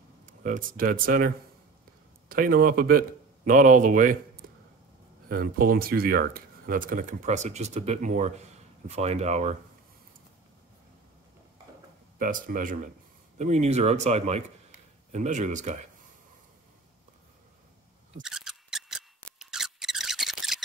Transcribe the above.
That's dead center. Tighten them up a bit, not all the way, and pull them through the arc. And that's going to compress it just a bit more and find our best measurement. Then we can use our outside mic and measure this guy.